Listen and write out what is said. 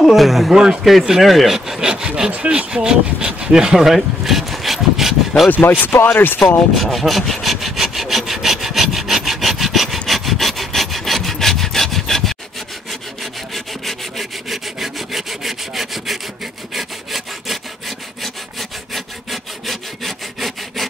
Like worst case scenario. It's his fault. Yeah, right? That was my spotter's fault. Uh-huh.